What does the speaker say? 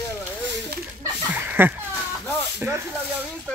No, yo sí la había visto.